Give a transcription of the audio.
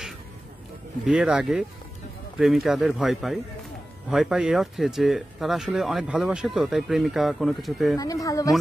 বিয়ের আগে প্রেমিকাদের ভয় পাই, ভয় পাই এই অর্থে যে তারা আসলে অনেক ভালোবাসে, তো তাই প্রেমিকা কোনো কিছুতে মানে মন।